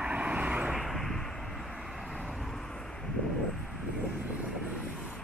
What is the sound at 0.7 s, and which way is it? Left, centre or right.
Vehicle, centre.